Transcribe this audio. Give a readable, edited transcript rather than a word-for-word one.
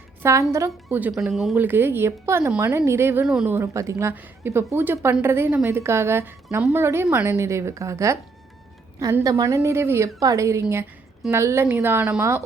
சாயந்தரம் பூஜை பண்ணுங்கள். உங்களுக்கு எப்போ அந்த மன நிறைவுன்னு ஒன்று வரும் பார்த்தீங்களா? இப்போ பூஜை பண்ணுறதே நம்ம எதுக்காக? நம்மளுடைய மனநிறைவுக்காக. அந்த மனநிறைவு எப்போ அடையிறீங்க? நல்ல நிதானமாக.